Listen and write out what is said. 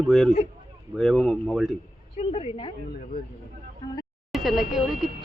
বইয়ে রয়েছে, বইয়ে মোবাইল টিপে। না কেউ।